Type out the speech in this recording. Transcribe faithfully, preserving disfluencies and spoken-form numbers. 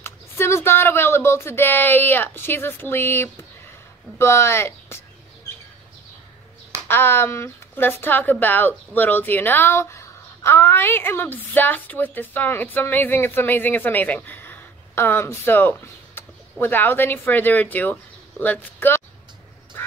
Sim is not available today. She's asleep, but um, let's talk about Little Do You Know. I am obsessed with this song. It's amazing, it's amazing, it's amazing. Um, so without any further ado, let's go.